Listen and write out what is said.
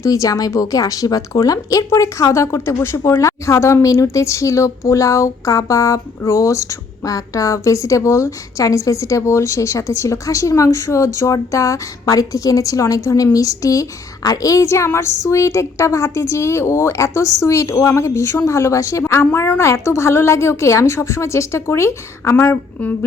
দুই জামাই বউকে আশীর্বাদ করলাম। এরপরে খাওয়া দাওয়া করতে বসে পড়লাম। খাওয়া দাওয়া মেনুতে ছিল পোলাও, কাবাব, রোস্ট, একটা vegetable, Chinese vegetable, সেই সাথে ছিল খাসির মাংস, জর্দা, বাড়ির থেকে এনেছিল অনেক ধরনের মিষ্টি। আর এই যে আমার সুইট একটা ভাতিজি, ও এত সুইট, ও আমাকে ভীষণ ভালোবাসে। আমারও না এত ভালো লাগে ওকে। আমি সবসময় চেষ্টা করি আমার।